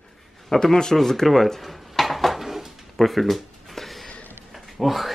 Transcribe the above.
А ты можешь его закрывать. Пофигу. Ох.